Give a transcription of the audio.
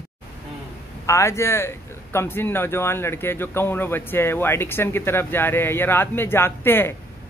आज कमसिन नौजवान लड़के जो कम उम्र बच्चे हैं वो एडिक्शन की तरफ जा रहे हैं या रात में जागते हैं।